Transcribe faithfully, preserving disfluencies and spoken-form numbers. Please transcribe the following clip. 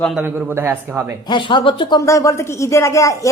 কম দামে গরু বোধহয় আজকে হবে। হ্যাঁ, সর্বোচ্চ কম দামে বলতে কি ঈদের আগে।